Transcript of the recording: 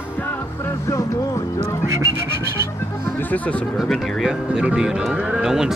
This is a suburban area. Little do you know, no one